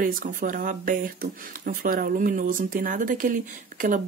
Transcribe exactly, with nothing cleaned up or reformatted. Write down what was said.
Fresco, é um floral aberto, é um floral luminoso, não tem nada daquele, daquela.